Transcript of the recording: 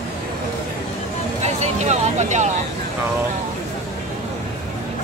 哎，声音听完我要关掉了。好。